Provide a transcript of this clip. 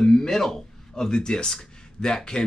Middle of the disc that can